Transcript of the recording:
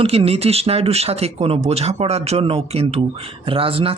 এমনকি নীতিশ নাইডুর সাথে কোনো বোঝাপড়ার জন্যও কিন্তু রাজনাথ।